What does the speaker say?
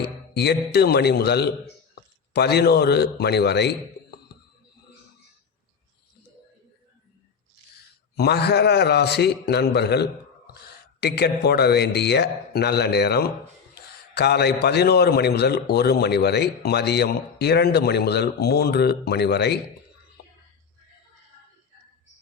8 மணி முதல் 11 மணி வரை. மகர ராசி நண்பர்கள் டிக்கெட் போட வேண்டிய நல்ல நேரம் காலை 11 மணி முதல் 1 மணி வரை, மதியம் 2 மணி முதல் 3 மணி வரை.